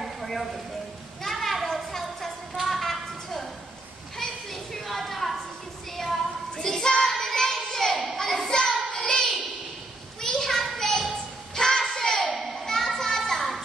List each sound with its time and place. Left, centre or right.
0.2 s a sound: centre
6.5 s child singing: centre
8.2 s hands: centre
8.9 s child singing: centre
10.2 s a sound: centre
11.5 s music: centre
12.3 s children playing: centre